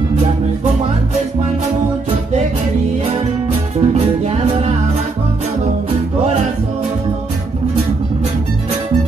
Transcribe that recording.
Ya no es como antes cuando mucho te quería, te adoraba con todo mi corazón.